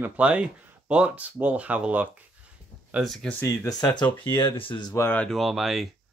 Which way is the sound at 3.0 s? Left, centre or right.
Centre.